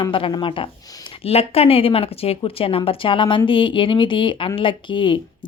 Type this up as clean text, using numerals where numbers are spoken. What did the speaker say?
Number అన్నమాట. Luck అనేది మనకు చేకూర్చే నంబర్. చాలామంది 8 అన్లక్కీ.